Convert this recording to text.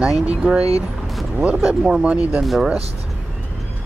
90 grade. A little bit more money than the rest.